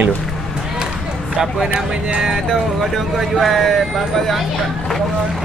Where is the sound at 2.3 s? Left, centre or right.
Centre.